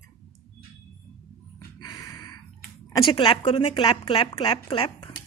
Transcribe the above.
अच्छा, क्लॅप करून दे. Clap, clap, clap, clap.